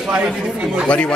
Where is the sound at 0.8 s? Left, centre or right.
Centre.